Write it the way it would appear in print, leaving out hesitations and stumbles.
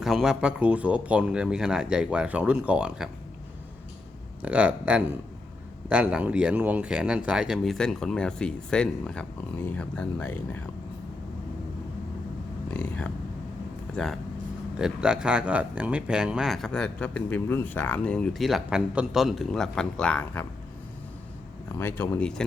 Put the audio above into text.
คำว่าพระครูโสพลจะมีขนาดใหญ่กว่า2รุ่นก่อนครับ แล้วก็ด้านหลังเหรียญวงแขนด้านซ้ายจะมีเส้นขนแมว4เส้นนะครับ ตรงนี้ครับด้านในนะครับ นี่ครับ จะแต่ราคาก็ยังไม่แพงมากครับถ้าเป็นพิมพ์รุ่น3เนี่ยยังอยู่ที่หลักพันต้นๆถึงหลักพันกลางครับ ทำให้ชมมันอีกเช่น